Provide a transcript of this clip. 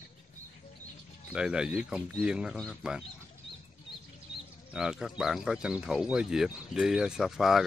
Đây là dưới công viên đó các bạn. Các bạn có tranh thủ có dịp đi Sapa.